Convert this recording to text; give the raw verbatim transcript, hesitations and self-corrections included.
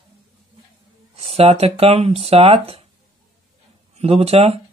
सात कम सात, दो बचा।